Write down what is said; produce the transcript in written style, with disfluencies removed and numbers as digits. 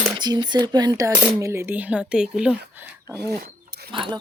জিন্সের প্যান্টটা আগে মেলে দিই, নয়তো এগুলো আমি ভালো।